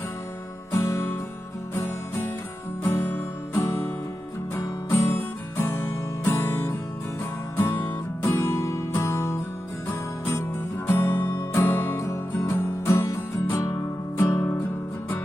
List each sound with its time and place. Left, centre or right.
0.7 s music: left
4.5 s music: left
10.8 s music: left